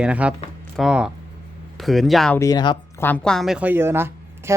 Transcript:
นะครับ ก็ ผืนยาวดีนะครับ ความกว้างไม่ค่อยเยอะนะ แค่